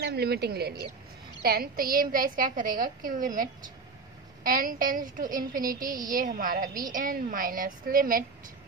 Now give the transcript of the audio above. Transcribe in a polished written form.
हम लिमिटिंग ले लिए 10, तो ये इम्प्लाइज क्या करेगा कि limit n tends to infinity ये हमारा bn minus limit।